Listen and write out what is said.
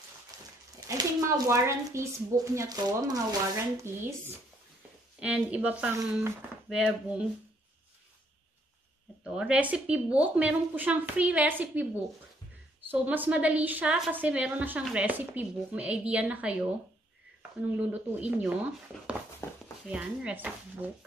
I think mga warranties book niya to. Mga warranties. And iba pang Werbung. Ito, recipe book. Meron po siyang free recipe book. So, mas madali siya kasi meron na siyang recipe book. May idea na kayo anong lulutuin nyo. Ayan, recipe book.